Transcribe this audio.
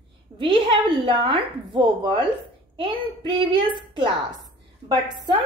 We have learned vowels in previous class, but some